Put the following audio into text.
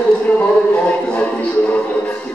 Ist mir Balik auf, ja,